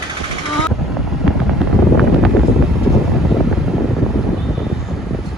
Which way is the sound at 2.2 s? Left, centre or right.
Centre.